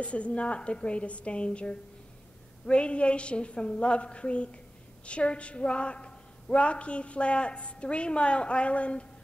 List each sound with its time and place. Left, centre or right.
0.0 s a woman's voice: left